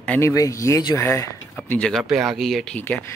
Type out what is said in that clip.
Anyway ये जो है अपनी जगह पे आ गई है, ठीक है।